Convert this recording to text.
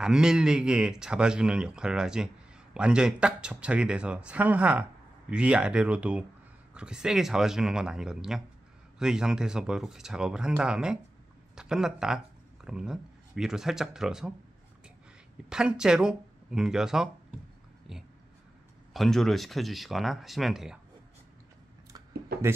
안 밀리게 잡아주는 역할을 하지 완전히 딱 접착이 돼서 상하 위아래로도 그렇게 세게 잡아주는 건 아니거든요. 그래서 이 상태에서 뭐 이렇게 작업을 한 다음에 다 끝났다 그러면은 위로 살짝 들어서 이렇게 판재로 옮겨서 건조를 시켜 주시거나 하시면 돼요. 네.